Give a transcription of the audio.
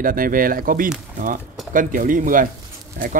Đợt này về lại có pin. Đó, cân tiểu ly 10. Đấy, con.